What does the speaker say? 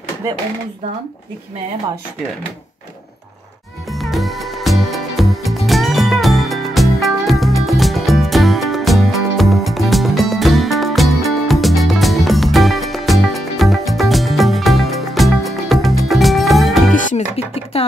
Ve omuzdan dikmeye başlıyorum. Dikişimiz bittikten